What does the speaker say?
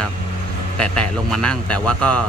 แต่แตะลงมานั่งแต่ว่าก็